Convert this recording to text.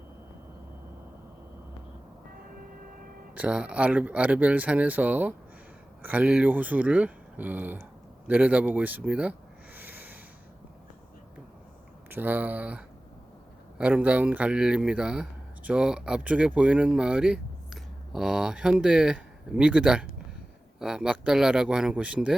자, 아르벨 산에서 갈릴리 호수를 내려다보고 있습니다. 자, 아름다운 갈릴리입니다. 저 앞쪽에 보이는 마을이 현대 미그달, 막달라라고 하는 곳인데.